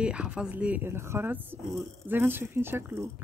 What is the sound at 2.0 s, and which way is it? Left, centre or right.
Speech, right.